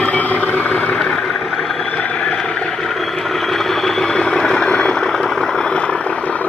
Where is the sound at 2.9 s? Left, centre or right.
Centre.